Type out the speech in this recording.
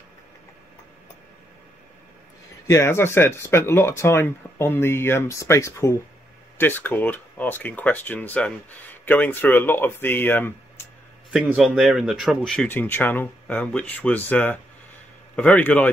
Yeah, as I said, spent a lot of time on the Spacepool Discord asking questions and going through a lot of the things on there in the troubleshooting channel, which was a very good idea.